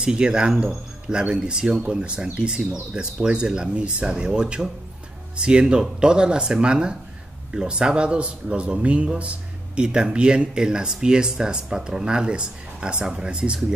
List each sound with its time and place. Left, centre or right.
0.0 s speech: centre